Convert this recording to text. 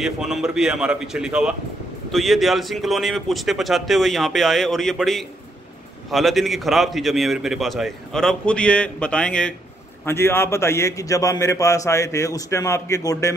ये phone number भी है हमारा पीछे लिखा हुआ। तो ये दयाल सिंह कॉलोनी में पूछते पछाते हुए यहाँ पे आए और ये बड़ी हालत इनकी ख़राब थी जब ये मेरे पास आए। और अब खुद ये बताएंगे। हाँ जी, आप बताइए कि जब आप मेरे पास आए थे उस टाइम आपके गोड्डे में।